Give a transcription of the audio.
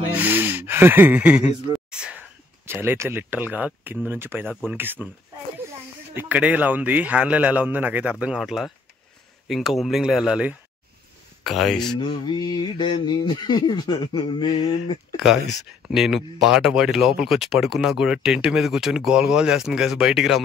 చలి అయితే లిటరల్గా కింద నుంచి పైదాకా వణికిస్తుంది. ఇక్కడే ఇలా ఉంది, హ్యాండ్లెల్ ఎలా ఉంది నాకైతే అర్థం కావట్లా. ఇంకా ఉమ్లింగ్లో వెళ్ళాలి. గాయ్స్ నేను పాట పాడి లోపలికి వచ్చి పడుకున్నా కూడా టెంట్ మీద కూర్చొని గోల గోల చేస్తుంది గాయ్స్, బయటికి.